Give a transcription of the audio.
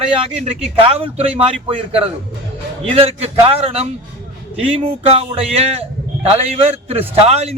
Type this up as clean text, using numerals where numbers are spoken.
இன்றைக்கு காவல்துறை மாறி போயிருக்கிறது. இதற்கு காரணம் திமுகவுடைய தலைவர் திரு ஸ்டாலின்.